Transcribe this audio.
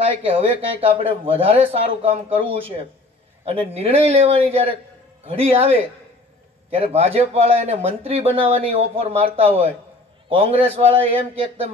થાય કે હવે કંઈક આપણે વધારે સારું કામ કરવું છે અને નિર્ણય લેવાની જ્યારે ઘડી આવે ત્યારે ભાજપવાળા એને મંત્રી બનાવવાની ઓફર મારતા હોય, કોંગ્રેસવાળા એમ કે.